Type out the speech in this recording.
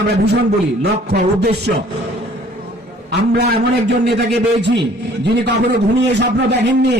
আমরা ভীষণ বলি, লক্ষ্য, উদ্দেশ্য। আমরা এমন একজন নেতাকে পেয়েছি যিনি কখনো ঘুমিয়ে স্বপ্ন দেখেননি।